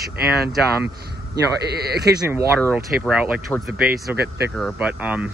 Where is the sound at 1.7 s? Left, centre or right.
Right.